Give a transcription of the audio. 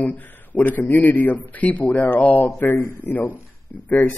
With a community of people that are all very, you know, very.